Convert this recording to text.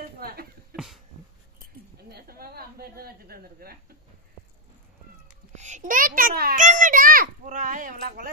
நெசமாவே 50 தான் வச்சுட்டு வந்திருக்கிறேன். டேய் டக்குனுடா. பூரா எவ்வளோ.